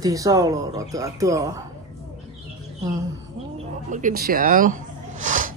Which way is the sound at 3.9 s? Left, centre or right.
Right.